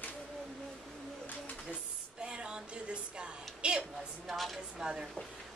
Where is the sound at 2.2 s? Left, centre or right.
Centre.